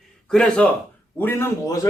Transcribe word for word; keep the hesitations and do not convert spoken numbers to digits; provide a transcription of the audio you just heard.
그래서 우리는 무엇을